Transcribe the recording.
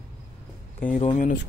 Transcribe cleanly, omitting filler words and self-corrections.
कहीं रोमियो।